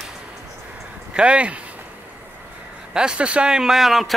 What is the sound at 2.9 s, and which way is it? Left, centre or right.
Speech, centre.